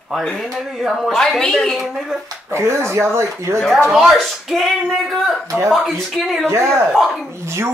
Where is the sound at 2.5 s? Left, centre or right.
Right.